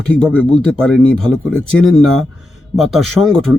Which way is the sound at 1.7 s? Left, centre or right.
Left.